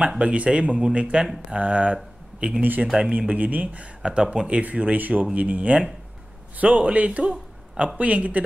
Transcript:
Bagi saya menggunakan ignition timing begini ataupun air fuel ratio begini kan. So oleh itu, apa yang kita